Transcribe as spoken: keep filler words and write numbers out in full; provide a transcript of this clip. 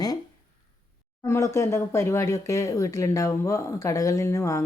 നമ്മളൊക്കെ എന്തൊക്കെ പരിപാടിയൊക്കെ വീട്ടിലുണ്ടാവുമ്പോൾ കടകളിൽ നിന്ന് വാങ്ങും.